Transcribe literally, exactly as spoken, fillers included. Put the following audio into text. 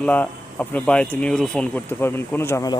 আপনার বাড়িতে নিয়েও রোপণ করতে পারবেন, কোনো ঝামেলা।